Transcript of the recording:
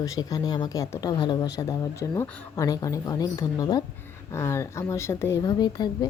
সেখানে আমাকে এতটা ভালোবাসা দেওয়ার জন্য অনেক অনেক অনেক ধন্যবাদ। আর আমার সাথে এভাবেই থাকবে।